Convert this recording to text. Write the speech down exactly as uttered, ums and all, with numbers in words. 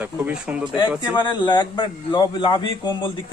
খুবই সুন্দর দেখতে পাচ্ছি। একেবারে একবার লাভি কম্বল দিক।